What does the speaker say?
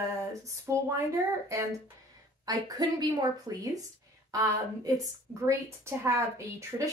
spool winder, and I couldn't be more pleased. It's great to have a traditional